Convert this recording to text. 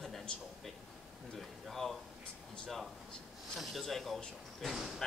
很难筹备，对，然后你知道，像你就住在高雄，对。